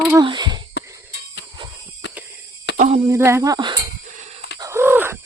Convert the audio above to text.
อ๋อมีแรงแล้ว